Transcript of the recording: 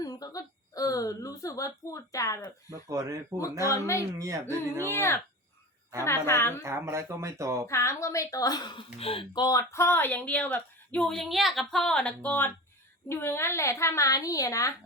เขาก็เออ รู้สึกว่าพูดจาแบบ เมื่อก่อนไม่พูด เมื่อก่อนไม่ นั่งเงียบเลยพี่น้อง เงียบ ถามอะไร ขนาดถาม ถามอะไรก็ไม่ตอบ ถามก็ไม่ตอบ อืม กอดพ่ออย่างเดียวแบบ อยู่อย่างเงี้ยกับพ่อนะกอด อยู่อย่างนั้นแหละถ้ามานี่อะนะ